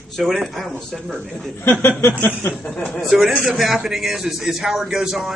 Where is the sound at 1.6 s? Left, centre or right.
Left.